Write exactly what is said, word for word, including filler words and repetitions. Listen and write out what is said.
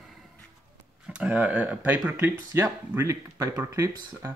Uh, uh, paper clips, yeah, really paper clips. Uh,